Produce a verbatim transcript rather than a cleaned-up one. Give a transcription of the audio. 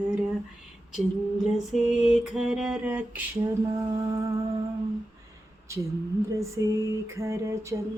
చంద్రశేఖర రక్ష మాం. చంద్రశేఖర.